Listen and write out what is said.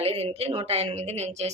దీనికి 108 నేను చేసి.